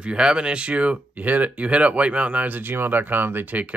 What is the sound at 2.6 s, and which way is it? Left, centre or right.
Speech, right.